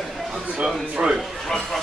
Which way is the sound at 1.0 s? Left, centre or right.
Right.